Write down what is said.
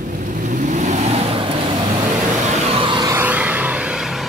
(no speech)